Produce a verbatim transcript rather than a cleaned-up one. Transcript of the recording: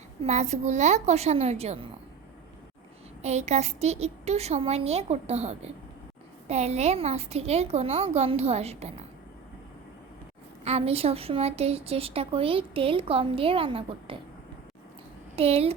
মাছগুলা কষানোর জন্য। এই কাজটি একটু সময় নিয়ে করতে হবে, তাইলে মাছ থেকে কোনো গন্ধ আসবে না। আমি সবসময় চেষ্টা করি তেল কম দিয়ে রান্না করতে। তেল।